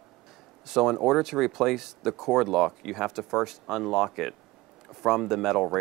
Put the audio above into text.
So in order to replace the Cordlock, you have to first unlock it from the metal